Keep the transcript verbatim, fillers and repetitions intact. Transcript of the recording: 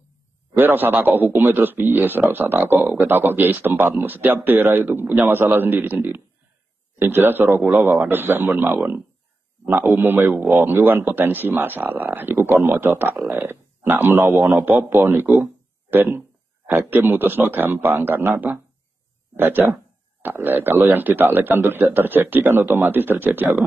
Kowe ora usah takok hukumnya terus piye, ora usah takok, kowe takok kiai setempatmu. Setiap daerah itu punya masalah sendiri-sendiri. Yang jelas cara kula bahwa anut Mbah Mun mawon. Nak umume wong itu kan potensi masalah. Iku kon maca taklik. Nak menawa ana apa-apa niku ben hakim mutusno gampang karena apa? Baca taklik. Kalau yang ditaklikkan tidak terjadi kan otomatis terjadi apa?